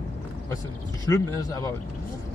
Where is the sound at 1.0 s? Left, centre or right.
Centre.